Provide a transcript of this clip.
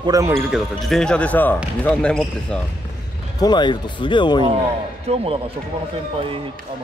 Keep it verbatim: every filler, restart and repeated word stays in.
これもいるけどさ、自転車でさ、に、さんだい持ってさ、都内いるとすげえ多いんだよ。今日もだから職場の先輩、あの。